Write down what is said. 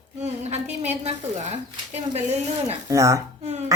อืมทานที่เม็ดมะเขือ ที่มันเป็นลื่นๆอ่ะ เหรอ อืม